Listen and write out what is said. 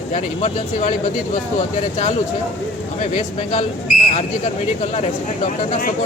જ્યારે ઇમરજન્સીવાળી બધી જ વસ્તુ અત્યારે ચાલુ છે. અમે waste Bengal RG Kar મેડિકલના resident ડૉક્ટરના support.